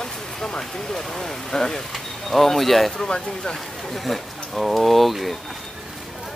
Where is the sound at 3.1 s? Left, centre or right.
Left.